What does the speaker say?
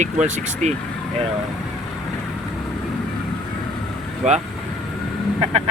160. Ayan o. Diba?